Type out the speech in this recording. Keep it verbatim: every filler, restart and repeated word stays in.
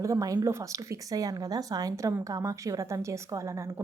మైండ్లో first fix అయ్యాను కదా, సాయంత్రం కామాక్షి వ్రతం చేసుకోవాలని అనుకున్నాను.